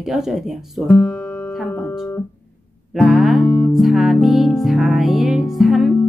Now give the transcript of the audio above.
떼어줘야 돼요. 솔 3번 줄. 라 3, 2, 4, 1, 3.